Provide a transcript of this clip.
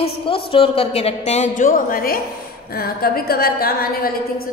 को स्टोर करके रखते हैं, जो हमारे कभी कभार काम आने वाली थिंग्स।